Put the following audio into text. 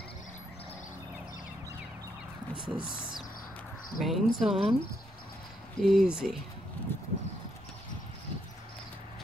This is reins on, easy.